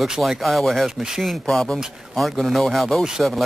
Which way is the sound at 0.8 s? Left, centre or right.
Centre.